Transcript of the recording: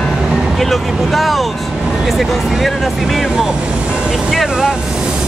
Que los diputados que se consideran a sí mismos izquierda.